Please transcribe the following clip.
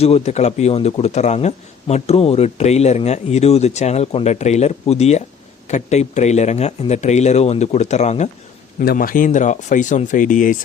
கொத்து கலப்பையும் வந்து கொடுத்துட்றாங்க. மற்றும் ஒரு ட்ரெய்லருங்க, 20 சேனல் கொண்ட ட்ரெய்லர், புதிய கட் டைப் ட்ரெய்லருங்க. இந்த ட்ரெய்லரும் வந்து கொடுத்துட்றாங்க. இந்த மஹேந்திரா 575 DI.